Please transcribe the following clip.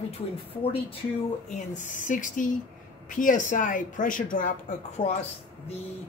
Between 42 and 60 PSI pressure drop across the